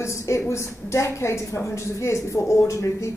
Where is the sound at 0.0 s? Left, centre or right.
Left.